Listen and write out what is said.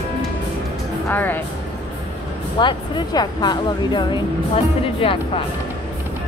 All right. Let's hit a jackpot, Lovey Dovey. Let's hit a jackpot.